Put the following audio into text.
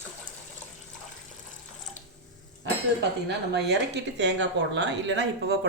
அடுத்தது பார்த்திங்கன்னா நம்ம இறக்கிட்டு தேங்காய் போடலாம், இல்லைனா இப்போவா.